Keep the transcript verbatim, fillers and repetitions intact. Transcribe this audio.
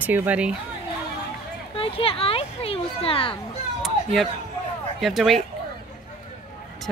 Too, buddy. Why can't I play with them? Yep. You have to wait.